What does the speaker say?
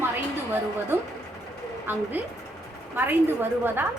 மறைந்து வருவதும் அங்கு மறைந்து வருவதால்.